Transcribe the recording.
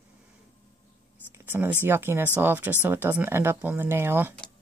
Let's get some of this yuckiness off just so it doesn't end up on the nail.